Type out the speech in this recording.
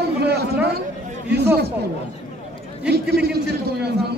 Viloyatidan E'zoz polvon. 2000-yil tug'ilgansan.